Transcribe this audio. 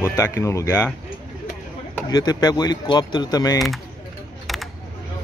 Botar aqui no lugar. Podia ter pego o helicóptero também, hein?